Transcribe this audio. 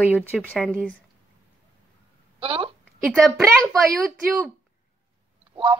YouTube, Shandies. It's a prank for YouTube.